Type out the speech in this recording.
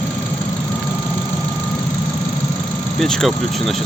Печка включена.